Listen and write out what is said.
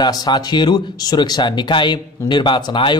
साथीहरू, सुरक्षा निकाय, निर्वाचन आयोग।